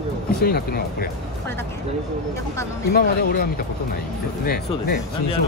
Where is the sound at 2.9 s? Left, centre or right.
Left.